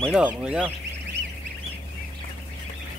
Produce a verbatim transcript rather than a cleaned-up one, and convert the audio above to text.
Mới nở mọi người nhá.